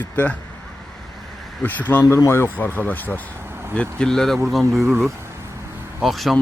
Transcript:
Mescitte ışıklandırma yok arkadaşlar. Yetkililere buradan duyurulur. Akşam.